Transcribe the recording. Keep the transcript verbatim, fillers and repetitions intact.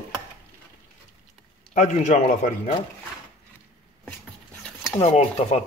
Aggiungiamo la farina. Una volta fatto